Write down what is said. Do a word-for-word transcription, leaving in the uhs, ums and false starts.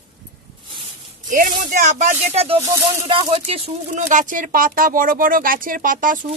এর মধ্যে আবার যেটা দেবো বন্ধুরা হচ্ছে শুকনো গাছের পাতা, বড় বড় গাছের পাতা।